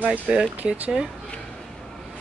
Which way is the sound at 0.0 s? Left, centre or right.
Right.